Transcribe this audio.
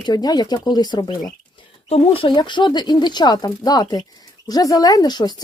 Дня, як я колись робила. Тому що якщо індичатам дати вже зелене щось,